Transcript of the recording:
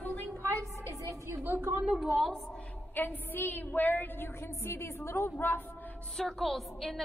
Cooling pipes is if you look on the walls and see where you can see these little rough circles in the